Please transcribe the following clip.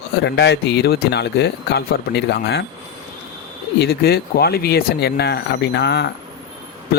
2024க்கு call for பண்ணியிருக்காங்க. இதுக்கு qualification என்ன அப்படின்னா,